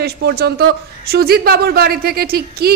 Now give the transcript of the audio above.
শেষ পর্যন্ত সুজিত বাবুর বাড়ি থেকে ঠিক কি